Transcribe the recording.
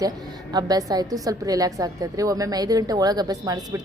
ಅಭ್ಯಾಸ ಆಯಿತು, ಸ್ವಲ್ಪ ರಿಲ್ಯಾಕ್ಸ್ ಆಗ್ತೈತೆ ರೀ. ಒಮ್ಮೊಮ್ಮೆ 5 ಗಂಟೆ ಒಳಗೆ ಅಭ್ಯಾಸ ಮಾಡಿಸ್ಬಿಡ್ತೀನಿ.